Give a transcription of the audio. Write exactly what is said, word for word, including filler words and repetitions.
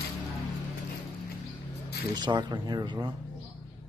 Recycling here as well.